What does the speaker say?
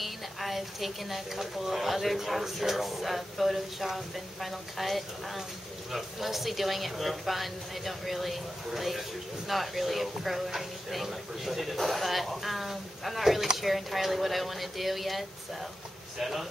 I've taken a couple of other classes, Photoshop and Final Cut. Mostly doing it for fun. I don't really, like, not really a pro or anything. But I'm not really sure entirely what I want to do yet, so.